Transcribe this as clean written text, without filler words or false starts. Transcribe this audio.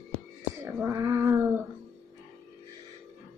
Wow.